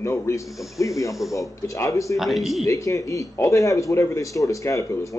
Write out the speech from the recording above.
No reason, completely unprovoked, which obviously means they can't eat. All they have is whatever they stored as caterpillars.